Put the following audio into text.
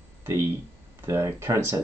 The current